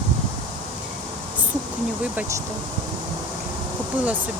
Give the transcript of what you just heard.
Сукню, вибачте. Купила собі.